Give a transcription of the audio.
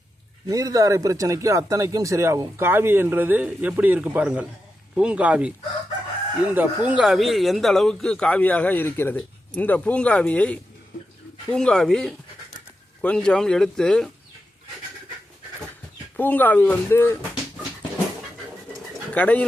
நீர்தாரை பிரச்சனைக்கு அத்தனைக்கும் சரியாகும். காவி என்றது எப்படி இருக்கு பாருங்கள். பூங்காவி. இந்த பூங்காவி எந்த அளவுக்கு காவியாக இருக்கிறது. இந்த பூங்காவி கொஞ்சம் எடுத்து, பூங்காவி கடையில்.